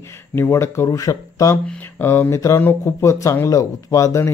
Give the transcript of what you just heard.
निवड करू शकता. मित्रांनो, खूप चांगलं उत्पादन.